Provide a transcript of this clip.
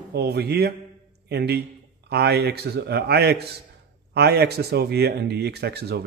over here, and the I-axis over here, and the x-axis over.